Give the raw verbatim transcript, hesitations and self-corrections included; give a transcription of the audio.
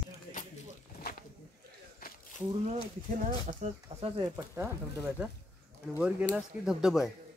पूर्ण तिथे ना असं असाच आहे पट्टा धबधब्याचा आणि वर गेलास की धबधबा आहे.